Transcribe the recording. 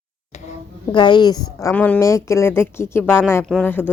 Guys, আমার মেয়ে কেলেতে কি কি বানায় আপনারা শুধু।